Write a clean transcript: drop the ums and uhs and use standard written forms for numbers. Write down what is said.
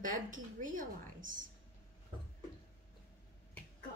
Babke realize?